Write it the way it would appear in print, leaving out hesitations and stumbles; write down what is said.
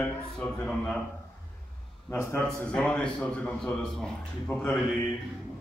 S obzirom na start sezone i s obzirom to da smo i popravili.